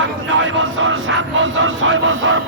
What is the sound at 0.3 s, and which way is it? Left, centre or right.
Speech, right.